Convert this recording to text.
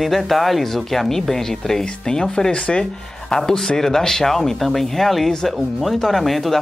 Em detalhes o que a Mi Band 3 tem a oferecer, a pulseira da Xiaomi também realiza o monitoramento da